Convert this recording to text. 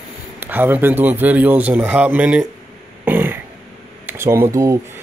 Haven't been doing videos in a hot minute, so I'm gonna do